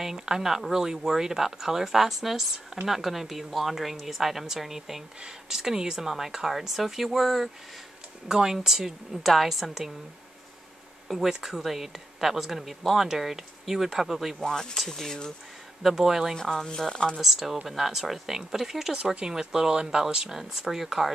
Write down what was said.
I'm not really worried about color fastness. I'm not going to be laundering these items or anything. I'm just going to use them on my card. So if you were going to dye something with Kool-Aid that was going to be laundered, you would probably want to do the boiling on the stove and that sort of thing. But if you're just working with little embellishments for your cards,